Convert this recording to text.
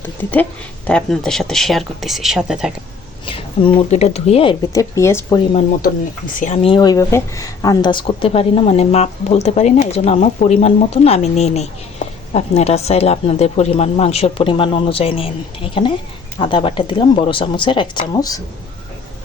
পদ্ধতিতে, তাই আপনাদের সাথে শেয়ার করতেছি, সাথে থাকা। আমি মুরগিটা ধুয়ে এর ভিতরে পেঁয়াজ পরিমাণ মতন নিয়েছি। আমি ওইভাবে আন্দাজ করতে পারি না, মানে মাপ বলতে পারি না, এই জন্য আমার পরিমাণ মতন আমি নিয়ে নিই। আপনারা চাইলে আপনাদের পরিমাণ, মাংসের পরিমাণ অনুযায়ী নিয়ে নিন। এখানে আদা বাটা দিলাম বড় চামচের 1 চামচ।